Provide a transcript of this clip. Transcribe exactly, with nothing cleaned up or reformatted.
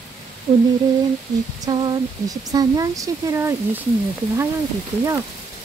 오늘은 이천이십사 년 십일월 이십육 일 화요일이고요.